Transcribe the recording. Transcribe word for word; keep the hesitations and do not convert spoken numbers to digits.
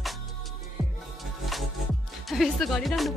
यस्तो गरिरहनु।